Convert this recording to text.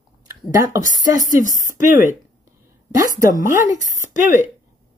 That obsessive spirit. That's demonic spirit.